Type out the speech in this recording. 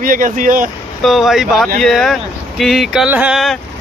ये कैसी है? तो भाई बात ये है कि कल है।